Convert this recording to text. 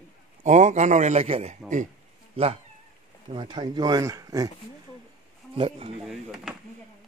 ဩကားနောက်လည်းလိုက်ခဲ့တယ်။အေးလာဒီမှာထိုင်ပြောရင်အေးလက်။